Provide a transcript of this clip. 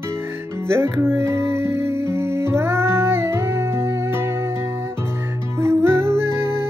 The great I am. We will live.